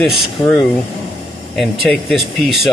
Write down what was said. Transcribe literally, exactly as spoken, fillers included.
This screw and take this piece